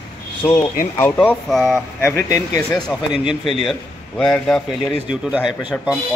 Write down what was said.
So in out of every 10 cases of an engine failure where the failure is due to the high pressure pump.